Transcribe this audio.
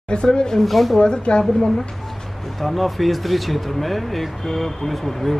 Sir encounter हुआ है sir, क्या है पूरा मामला? थाना फेज 3 क्षेत्र में एक पुलिस मुठभेड़।